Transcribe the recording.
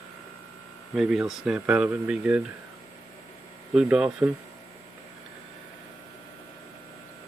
Maybe he'll snap out of it and be good. Blue Dolphin.